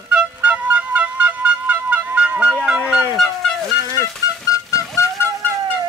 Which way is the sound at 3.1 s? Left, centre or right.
Centre.